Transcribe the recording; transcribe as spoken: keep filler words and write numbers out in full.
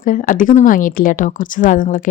അധികമൊന്നും വാങ്ങിയിട്ടില്ല കേട്ടോ, കുറച്ച് സാധനങ്ങളൊക്കെ.